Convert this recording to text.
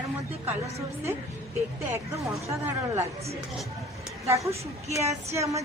মধ্যে কালো সর্ষে দেখতে একদম অসাধারণ লাগছে। দেখো শুকিয়ে আসছে আমার।